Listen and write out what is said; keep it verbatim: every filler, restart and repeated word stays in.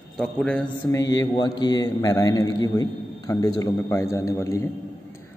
तो अक्यूरेंस में ये हुआ कि ये मैराइन एल्गी हुई, ठंडे जलों में पाई जाने वाली है।